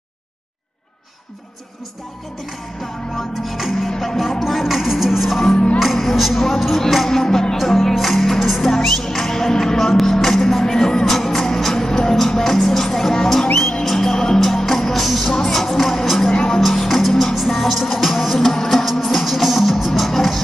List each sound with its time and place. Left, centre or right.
3.4 s speech: centre
5.4 s music: centre
5.8 s speech: centre
7.1 s music: centre
7.5 s speech: centre
8.8 s music: centre
12.6 s music: centre
15.8 s speech: centre
16.3 s music: left
16.6 s music: centre